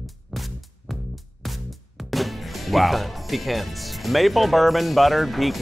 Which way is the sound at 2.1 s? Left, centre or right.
Centre.